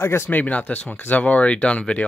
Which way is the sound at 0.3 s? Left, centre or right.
Left.